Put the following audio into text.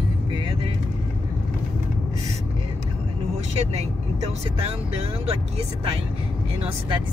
De pedra no Rochedo, né? Então você está andando aqui, você está em uma cidade.